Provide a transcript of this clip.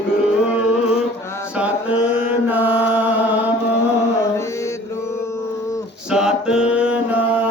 Satnam Satnam.